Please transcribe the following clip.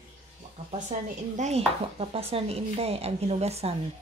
Wa kapasa ni Inday, wa kapasa ni Inday ang hinugasan.